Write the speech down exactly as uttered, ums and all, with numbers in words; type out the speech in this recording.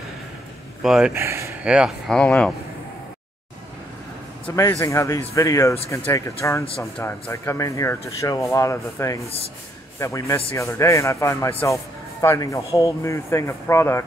But yeah, I don't know. It's amazing how these videos can take a turn sometimes. I come in here to show a lot of the things that we missed the other day, and I find myself finding a whole new thing of product.